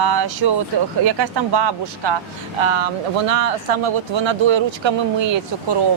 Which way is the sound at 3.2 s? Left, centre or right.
Right.